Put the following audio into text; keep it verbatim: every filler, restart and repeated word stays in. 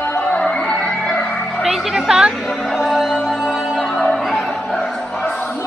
Vind je ervan?